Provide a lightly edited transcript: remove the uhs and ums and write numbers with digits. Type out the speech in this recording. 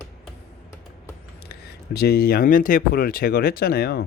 이제 이 양면 테이프를 제거를 했잖아요.